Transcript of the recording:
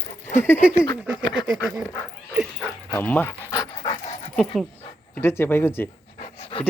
అమ్మా, ఇటు వచ్చే, పైకి వచ్చే. ఇటు.